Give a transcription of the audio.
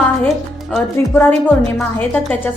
आहे त्रिपुरारी पौर्णिमा आहे, तर त्याच्या.